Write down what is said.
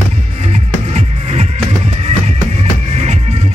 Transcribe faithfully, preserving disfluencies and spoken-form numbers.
(no speech)